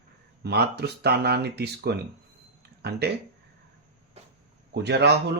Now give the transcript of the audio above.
మాతృస్థానాన్ని తీసుకొని, అంటే కుజరాహులు.